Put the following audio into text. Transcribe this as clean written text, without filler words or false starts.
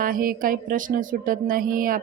आहे, काही प्रश्न सुटत नाही.